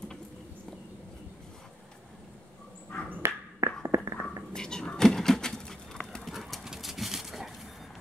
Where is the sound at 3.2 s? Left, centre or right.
Right.